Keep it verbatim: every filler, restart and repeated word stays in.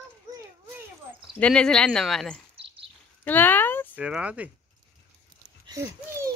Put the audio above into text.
Денис, глянь на мене. Клас. Ти радий?